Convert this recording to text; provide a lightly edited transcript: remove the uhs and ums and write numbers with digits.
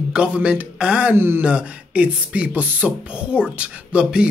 Government and its people. Support the people.